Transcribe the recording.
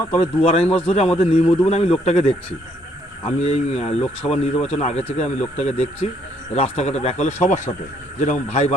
তবে 2-2.5 মাস ধরে আমাদের নিউ মধুবনে আমি লোকটাকে দেখছি। আমি এই লোকসভা নির্বাচন আগে থেকে আমি লোকটাকে দেখছি, রাস্তাঘাটে দেখা হলে সবার সাথে যেরকম ভাই।